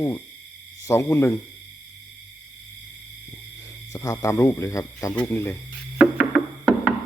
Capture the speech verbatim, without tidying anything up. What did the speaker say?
สองคูณหนึ่ง สภาพตามรูปเลยครับ ตามรูปนี้เลย